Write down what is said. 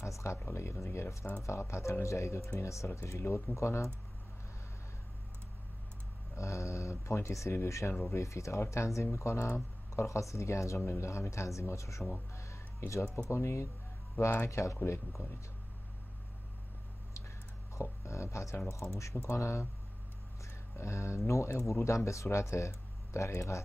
از قبل حالا یه دونه گرفتم، فقط pattern جدید رو تو این استراتژی load می‌کنم. Point distribution رو روی fit arc تنظیم می‌کنم. کار خاصی دیگه انجام نمی‌دم، همین تنظیمات رو شما ایجاد بکنید و calculate می‌کنید. خب، pattern رو خاموش می‌کنم. نوع ورودم به صورت در حقیقت.